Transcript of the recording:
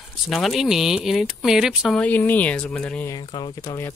Sedangkan ini tuh mirip sama ini ya sebenarnya ya, kalau kita lihat.